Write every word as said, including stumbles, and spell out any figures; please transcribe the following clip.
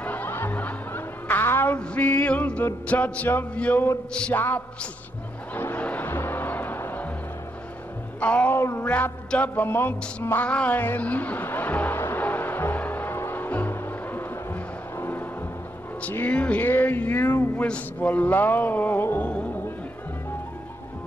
I'll feel the touch of your chops all wrapped up amongst mine. To hear you whisper low.